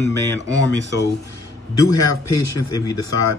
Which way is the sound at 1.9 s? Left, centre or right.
Left.